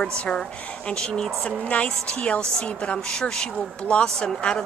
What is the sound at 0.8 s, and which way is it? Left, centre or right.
A woman's voice, centre.